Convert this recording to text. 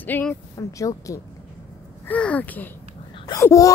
I'm joking. Okay. What?